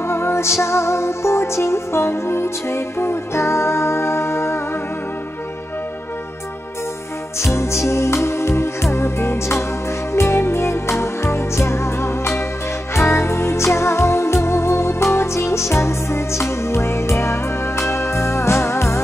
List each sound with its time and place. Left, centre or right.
0.0 s music: left
7.3 s music: left